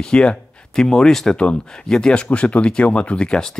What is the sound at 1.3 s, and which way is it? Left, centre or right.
Speech, left.